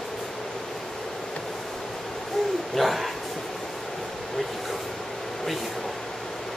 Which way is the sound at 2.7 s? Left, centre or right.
Centre.